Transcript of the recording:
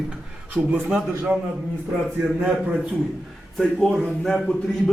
Що обласна державна адміністрація не працює. Цей орган не потрібен.